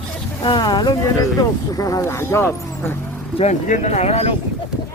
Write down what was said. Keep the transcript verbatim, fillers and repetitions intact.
อ่าร่มเย็นเป็นสุขหลานชอบ เชิญยืนตรงไหนก็ได้ลูก